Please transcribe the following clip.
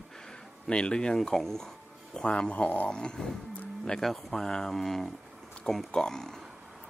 ในเรื่องของ ความหอม และก็ความ กลมกล่อม